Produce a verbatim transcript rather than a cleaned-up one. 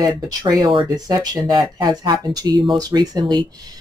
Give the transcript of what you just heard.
betrayal or deception that has happened to you most recently.